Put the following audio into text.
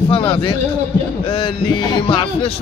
فنادق اللي ما عرفناش.